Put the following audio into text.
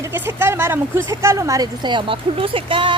이렇게 색깔 말하면 그 색깔로 말해주세요. 막 블루 색깔.